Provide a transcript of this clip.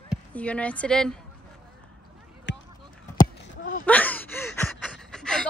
You gonna hit it in?